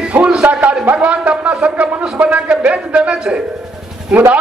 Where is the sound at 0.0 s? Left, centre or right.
Centre.